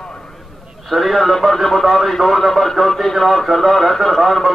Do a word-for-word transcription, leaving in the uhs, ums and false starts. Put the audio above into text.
Serial number के मुताबिक दौड़ नंबर चौंतीस जनाब सरदार हसन खान।